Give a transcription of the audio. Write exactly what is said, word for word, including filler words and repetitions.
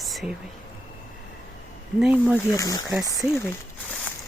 Красивий, неймовірно красивий.